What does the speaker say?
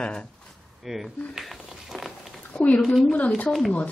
콩이 이렇게 흥분하기 처음인 것 같아.